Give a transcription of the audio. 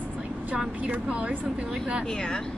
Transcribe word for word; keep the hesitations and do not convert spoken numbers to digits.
It's like John Peter Paul or something like that. Yeah.